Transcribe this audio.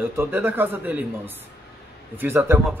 Eu tô dentro da casa dele, irmãos. Eu fiz até uma